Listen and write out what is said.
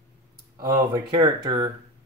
of a character.